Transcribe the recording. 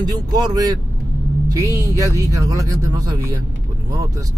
Vendí un Corvette. Sí, ya dije, a lo mejor la gente no sabía. Pues ni modo, tres.